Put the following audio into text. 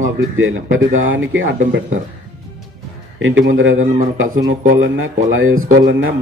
అభివృద్ధి చేయలేం. ప్రతిదానికి అడ్డం పెడతారు. ఇంటి ముందర ఏదన్నా మనం కసు నొక్కోవాలన్నా, కొలా వేసుకోవాలన్నా.